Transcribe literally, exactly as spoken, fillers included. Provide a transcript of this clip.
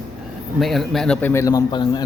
May, may ano pa, may laman pa ng.